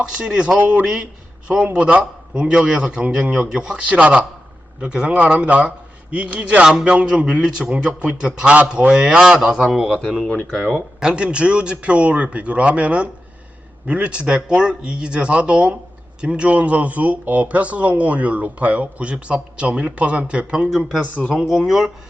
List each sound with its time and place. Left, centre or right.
0.0 s a man's voice: centre
6.7 s a man's voice: centre
10.2 s speech: left
10.6 s speech: centre
11.0 s a man's voice: centre
20.7 s speech: centre